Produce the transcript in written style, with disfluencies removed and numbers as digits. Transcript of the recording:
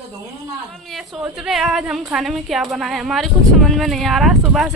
हम ये सोच रहे हैं आज हम खाने में क्या बनाएं, हमारे कुछ समझ में नहीं आ रहा। सुबह से।